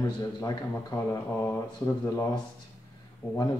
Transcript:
Reserves like Amakhala are sort of the last, or one of